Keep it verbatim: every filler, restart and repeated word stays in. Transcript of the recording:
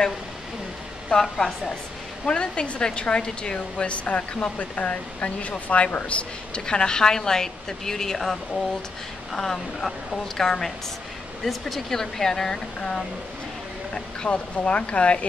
You know, thought process. One of the things that I tried to do was uh, come up with uh, unusual fibers to kind of highlight the beauty of old, um, uh, old garments. This particular pattern, um, called Valanka,